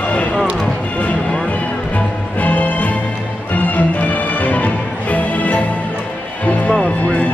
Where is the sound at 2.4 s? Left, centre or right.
Left.